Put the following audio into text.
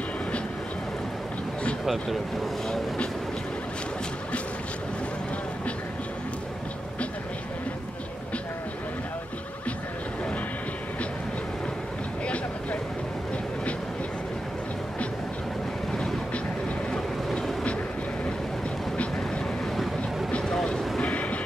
Just clap it up for a while. That's amazing. That's an amazing talent. Like, I would be so impressed. I guess I'm gonna try something.